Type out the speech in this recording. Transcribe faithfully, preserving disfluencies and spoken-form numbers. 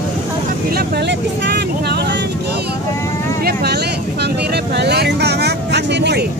Bila balik pisan, gak oleh iki. Dia balik, vampire balik. Pas ini.